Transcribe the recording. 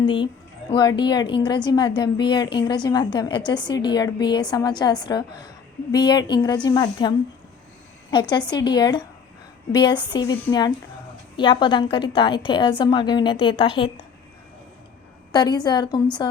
व D.Ed इंग्रजी माध्यम, B.Ed इंग्रजी माध्यम, HSC D.Ed, BA समाजशास्त्र, B.Ed इंग्रजी माध्यम, HSC D.Ed, BSc विज्ञान या पदांकरिता इथे अर्ज मागविण्यात येत आहेत. तरी जर तुमचं